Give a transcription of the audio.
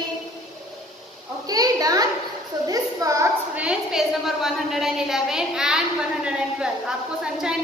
Okay, done. So this work, students, page number 111 and 112. आपको sunshine.